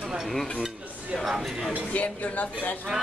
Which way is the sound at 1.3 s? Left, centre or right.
Centre.